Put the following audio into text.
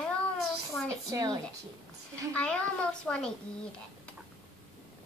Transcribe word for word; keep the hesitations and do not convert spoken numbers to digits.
I almost want to eat It's really it. cute. I almost want to eat it.